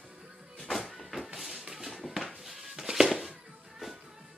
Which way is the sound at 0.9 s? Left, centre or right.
Centre.